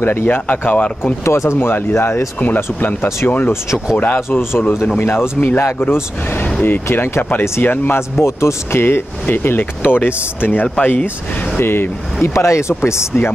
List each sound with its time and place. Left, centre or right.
0.0 s speech: left
0.5 s speech: left
1.2 s speech: left
2.4 s speech: left
7.9 s speech: left
8.8 s speech: left
12.4 s speech: left